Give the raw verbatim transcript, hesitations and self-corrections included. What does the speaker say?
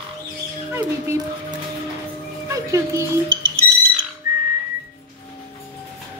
Hi, Beep Beep. Hi, Tookie.